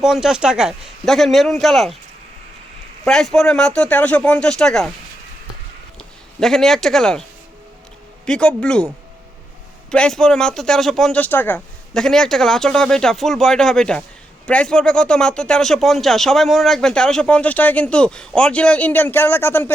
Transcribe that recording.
50 টাকায়। দেখেন maroon colour, price পড়বে মাত্র 1350 টাকা। দেখেন এই একটা colour, peacock blue, price পড়বে মাত্র 1350 টাকা। দেখেন এই একটা কালার, আঁচলটা হবে এটা, ফুল বডিটা হবে এটা। প্রাইস পড়বে কত? মাত্র 1350। সবাই মনে রাখবেন, 1350 টাকা কিন্তু অরিজিনাল ইন্ডিয়ান কেরালা কাতান।